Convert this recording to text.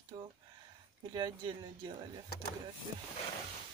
То или отдельно делали фотографию.